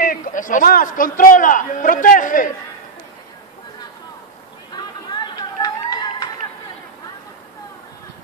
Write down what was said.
Tomás, controla, protege.